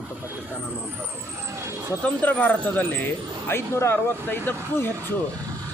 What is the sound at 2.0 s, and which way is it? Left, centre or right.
Speech, left.